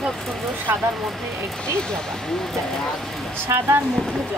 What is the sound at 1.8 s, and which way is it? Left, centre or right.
Speech, centre.